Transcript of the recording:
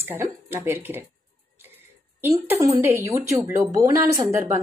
నమస్కారం, నా పేరు కిరణ్. ఇంతకు ముందే యూట్యూబ్లో బోనాలు సందర్భంగా.